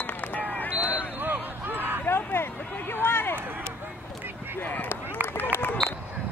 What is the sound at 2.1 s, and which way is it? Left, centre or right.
Speech, left.